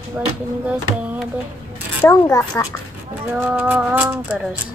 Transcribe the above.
Guys, ini guys kayaknya deh. Zong nggak, Kak? Zong terus.